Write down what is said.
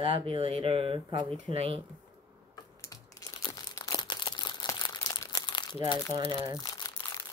That'll be later, probably tonight. If you guys wanna